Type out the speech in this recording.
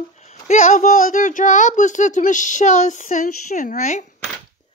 Yeah, of all their job was the Michelle Ascension, right?